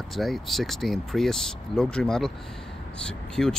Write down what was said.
Today, 16 Prius luxury model. It's a huge.